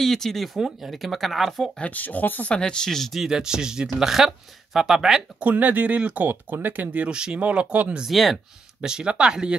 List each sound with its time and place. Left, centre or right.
0.0 s speech: centre
1.8 s speech: left
2.5 s speech: centre
3.1 s speech: centre
5.4 s speech: right
7.1 s speech: centre
7.3 s speech: right
8.1 s speech: centre
8.8 s speech: centre